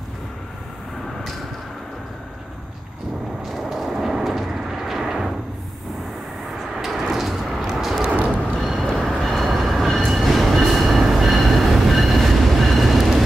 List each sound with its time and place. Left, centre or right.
3.5 s a sound: centre
6.8 s vehicle: centre
8.1 s vehicle: right
8.8 s train: centre